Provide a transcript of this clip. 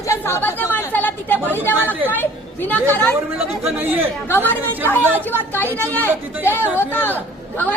सामान्य माणसाला तिथे बळी द्यावा लागतोय विनाकारण. गव्हर्नमेंटला दुःख नाहीये. गव्हर्नमेंट आहे, अजिबात काही नाहीये. ते होतं.